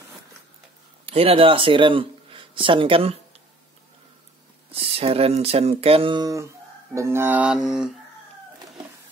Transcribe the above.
Ini adalah Siren Senken. Siren Senken dengan